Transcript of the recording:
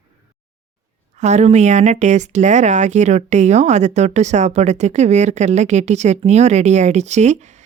அருமையான டேஸ்ட்டில் ராகி ரொட்டியும் அதை தொட்டு சாப்பிட்றதுக்கு வேர்க்கடலை கெட்டி சட்னியும் ரெடி ஆகிடுச்சி.